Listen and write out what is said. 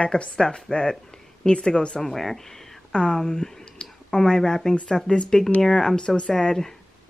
Of stuff that needs to go somewhere. All my wrapping stuff. This big mirror, I'm so sad.